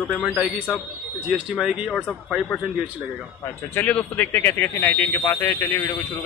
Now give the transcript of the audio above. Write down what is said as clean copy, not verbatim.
जो पेमेंट आएगी सब GST में आएगी और सब 5% GST लगेगा। अच्छा चलिए दोस्तों देखते हैं कैसी कैसी नाइटी इनके पास है। चलिए वीडियो को शुरू।